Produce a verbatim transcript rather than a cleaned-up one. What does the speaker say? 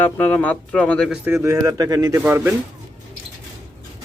আপনারা মাত্র আমাদের কাছ থেকে দুই হাজার টাকা নিতে পারবেন।